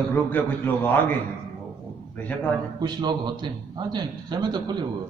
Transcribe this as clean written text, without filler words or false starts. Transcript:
Group के कुछ लोग आ गए हैं, वो बेशक आ जाए। कुछ लोग होते हैं, आ जाएं, खेमे तो खुले हुए।